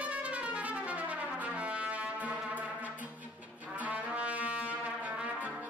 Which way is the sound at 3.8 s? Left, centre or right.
Right.